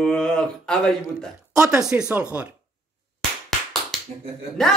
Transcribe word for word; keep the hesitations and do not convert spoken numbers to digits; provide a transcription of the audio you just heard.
Ev jî bû te. Ata sê sal xwar. Ne.